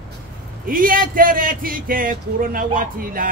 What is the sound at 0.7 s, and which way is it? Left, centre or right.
Speech, right.